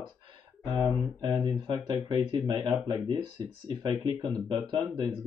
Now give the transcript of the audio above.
And in fact, I created my app like this. It's if I click on the button, then it's